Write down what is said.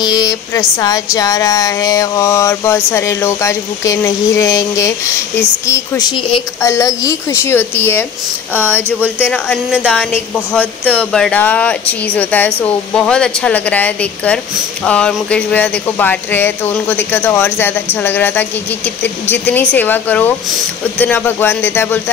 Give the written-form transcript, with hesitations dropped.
ये प्रसाद जा रहा है और बहुत सारे लोग आज भूखे नहीं रहेंगे। इसकी खुशी एक अलग ही खुशी होती है। जो बोलते हैं ना, अन्नदान एक बहुत बड़ा चीज़ होता है। सो बहुत अच्छा लग रहा है देखकर। और मुकेश भैया देखो बांट रहे हैं, तो उनको देखकर तो और ज़्यादा अच्छा लग रहा था, क्योंकि जितनी सेवा करो उतना भगवान देता है। बोलता।